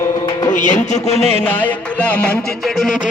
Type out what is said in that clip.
ఎంచుకునే నాయకుల మంచి చెడులు.